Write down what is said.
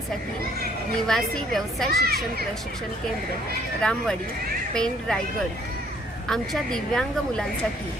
साठी निवासी व्यवसाय शिक्षण प्रशिक्षण केंद्र, रामवाडी, पेण, रायगड. आमच्या दिव्यांग मुलांसाठी.